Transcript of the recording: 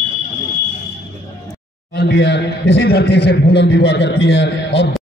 भी है, इसी धरती से पूनम भी हुआ करती है और।